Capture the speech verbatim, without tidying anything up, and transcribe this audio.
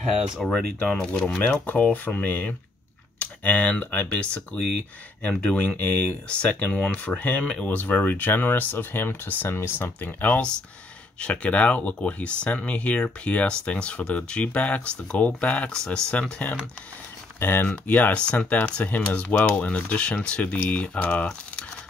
Has already done a little mail call for me, and I basically am doing a second one for him. It was very generous of him to send me something else. Check it out. Look what he sent me here. P S. Thanks for the G-backs, the gold backs I sent him. And yeah, I sent that to him as well, in addition to the uh,